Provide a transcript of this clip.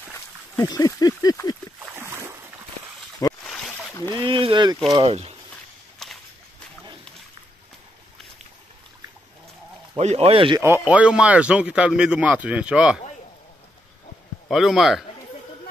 Misericórdia. Olha, olha, olha o marzão que tá no meio do mato, gente, ó. Olha o mar.